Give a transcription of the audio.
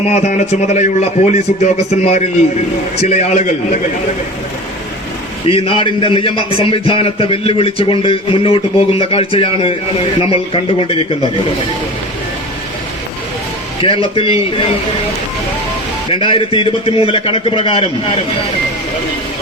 സമാധാന ചുമതലയുള്ള പോലീസ് ഉദ്യോഗസ്ഥന്മാരിൽ ചില ആളുകൾ ഈ നാടിന്റെ നിയമ സംവിധാനത്തെ വെല്ലുവിളിച്ചുകൊണ്ട് മുന്നോട്ട് പോകുന്ന കാഴ്ചയാണ് നമ്മൾ കണ്ടുകൊണ്ടിരിക്കുന്നത്. കേരളത്തിൽ 2023-ലെ കണക്ക് പ്രകാരം.